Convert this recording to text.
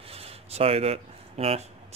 so that, you know,